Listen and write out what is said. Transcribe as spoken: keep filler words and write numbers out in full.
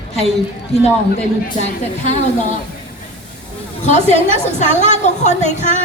ให้พี่น้องได้รู้จักจะข้าวเนาะ ขอเสียงนักศึกษาราชมงคลหน่อยค่ะ